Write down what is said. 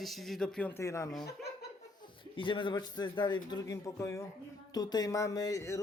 Siedzieć do 5 rano. Idziemy zobaczyć, co jest dalej w drugim pokoju. Tutaj mamy.